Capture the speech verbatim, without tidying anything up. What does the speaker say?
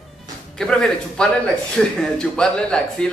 ¿Qué prefiere? ¿Chuparle la axila, chuparle la axila?